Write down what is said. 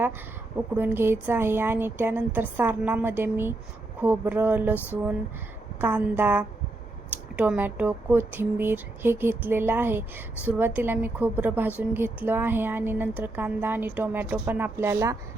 उकडून घ्यायचं आहे. आणि त्यानंतर सारणामध्ये मी खोबरं, लसूण, कांदा, टोमॅटो, कोथिंबीर हे घेतलेलं आहे. सुरुवातीला मी खोबरं भाजून घेतलं आहे आणि नंतर कांदा आणि टोमॅटो पण आपल्याला.